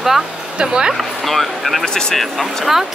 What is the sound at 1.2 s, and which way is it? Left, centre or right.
Speech, centre.